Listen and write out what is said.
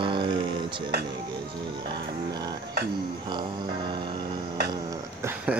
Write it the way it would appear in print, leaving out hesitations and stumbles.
Lying to niggas and I'm not hee haw.